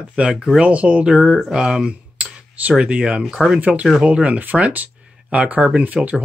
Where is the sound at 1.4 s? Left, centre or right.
Centre.